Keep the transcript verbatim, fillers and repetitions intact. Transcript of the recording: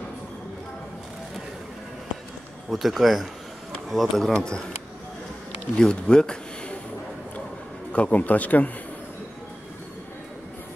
Вот такая Лада Гранта лифтбэк. Как вам тачка?